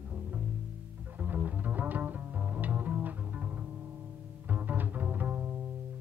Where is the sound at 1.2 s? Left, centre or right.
Right.